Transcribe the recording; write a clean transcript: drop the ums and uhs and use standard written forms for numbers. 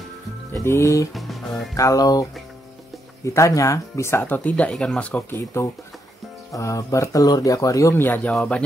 Jadi kalau ditanya bisa atau tidak ikan mas koki itu bertelur di akuarium, ya jawabannya